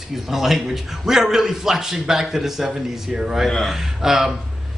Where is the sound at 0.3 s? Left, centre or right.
Centre.